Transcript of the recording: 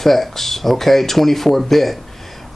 Effects, okay, 24-bit.